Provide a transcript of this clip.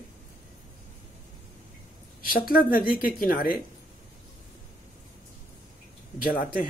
सतलज नदी के किनारे जलाते हैं।